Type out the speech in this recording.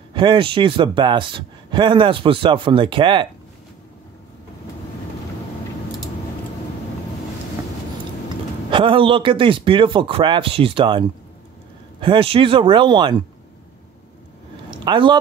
She's the best. And that's what's up from the cat. Look at these beautiful crafts she's done. She's a real one. I love